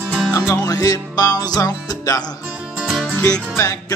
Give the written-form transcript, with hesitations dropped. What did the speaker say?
I'm gonna hit balls off the dock, kick back.